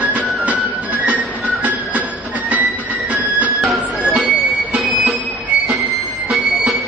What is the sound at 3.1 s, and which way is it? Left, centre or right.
Music, right.